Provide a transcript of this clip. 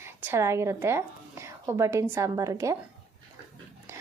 ಚೆನ್ನಾಗಿರುತ್ತೆ ಒಬ್ಬಟ್ಟಿನ ಸಾಂಬಾರಿಗೆ.